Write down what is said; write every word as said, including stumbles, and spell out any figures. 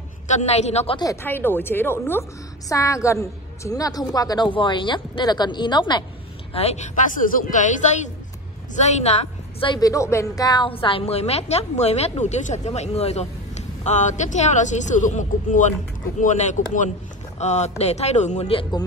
Cần này thì nó có thể thay đổi chế độ nước xa gần, chính là thông qua cái đầu vòi này nhé. Đây là cần inox này. Đấy, và sử dụng cái dây dây là dây với độ bền cao, dài mười mét nhé, mười mét đủ tiêu chuẩn cho mọi người rồi. À, tiếp theo đó chính sử dụng một cục nguồn, cục nguồn này, cục nguồn uh, để thay đổi nguồn điện của mình.